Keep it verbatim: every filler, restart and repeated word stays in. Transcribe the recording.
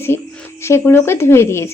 সেগুলোকে ধুয়ে দিয়েছি।